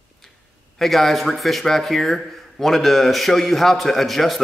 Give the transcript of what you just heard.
Hey guys, Rick Fischbach here. Wanted to show you how to adjust the